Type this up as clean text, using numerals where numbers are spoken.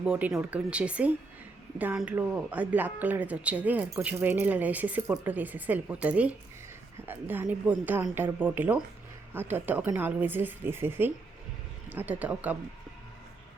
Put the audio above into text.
బోటిని ఉడికించేసి దాంట్లో అది black colour అది వచ్చేది, అది కొంచెం వేడి నీళ్ళలో వేసేసి పొట్టు తీసేసి వెళ్ళిపోతుంది. దాన్ని బొంత అంటారు బోటిలో. ఆ తర్వాత ఒక 4 విజిల్స్ తీసేసి ఆ తర్వాత ఒక.